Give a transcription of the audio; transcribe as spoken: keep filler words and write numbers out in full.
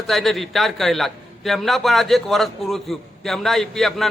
Retire કરેલા, તેમના પણ આજે એક વર્ષ પૂરું થયું. તેમના ઈપીએફના.